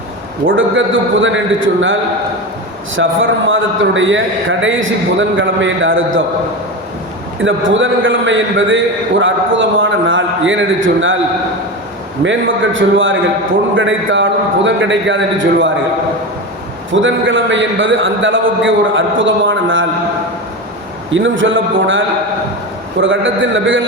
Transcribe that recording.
ஒடுக்கத்து புதன் என்று சொன்னால் சஃபர் மாதத்தினுடைய கடைசி புதன்கிழமை என்று அர்த்தம். இந்த புதன்கிழமை என்பது ஒரு அற்புதமான நாள். ஏனென்று சொன்னால் மேன்மக்கள் சொல்வார்கள், பொன் கிடைத்தாலும் புதன் கிடைக்காது என்று சொல்வார்கள். புதன்கிழமை என்பது அந்த அளவுக்கு ஒரு அற்புதமான நாள். இன்னும் சொல்ல போனால் ஒரு கட்டத்தில் நபிகள்